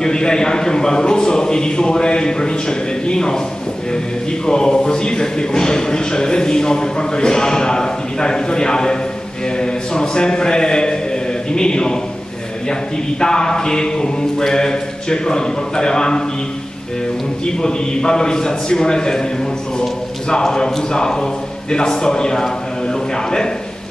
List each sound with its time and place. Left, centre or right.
0.0 s a man's voice: centre
4.5 s a man's voice: centre
13.2 s speech: centre
17.6 s a man's voice: centre
20.2 s a man's voice: centre